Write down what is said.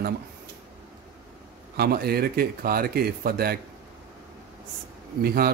ނަމަ. ހަމަ އޭރެކޭ ކާރެކޭ އެއްފަދައިން މިހާރު.